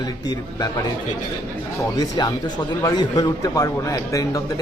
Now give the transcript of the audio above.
ব্যাপারের ক্ষেত্রে। তো অবভিয়াসলি আমি তো সজল বারুই হয়ে উঠতে পারবো না। At the end of the day.